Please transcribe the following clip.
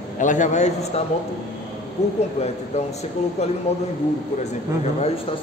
Ela já vai ajustar a moto por completo. Então, você colocou ali no modo enduro, por exemplo, ela já vai ajustar.